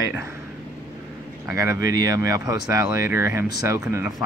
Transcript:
I got a video, maybe I'll post that later, him soaking in a